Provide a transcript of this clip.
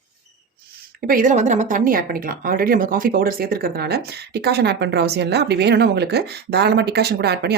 இப்போ இதில் வந்து நம்ம தண்ணி ஆட் பண்ணிக்கலாம். ஆல்ரெடி நம்ம காஃபி பவுடர் சேர்த்துருக்கிறதுனால டிகாஷன் ஆட் பண்ணுற அவசியம் இல்லை. அப்படி வேணும்னா உங்களுக்கு தாராளமாக டிகாஷன் கூட ஆட் பண்ணி.